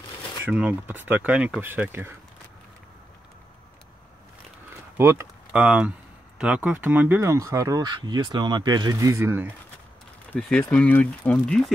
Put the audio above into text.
Очень много подстаканников всяких. Вот такой автомобиль, он хорош, если он опять же дизельный. То есть если у него он дизель,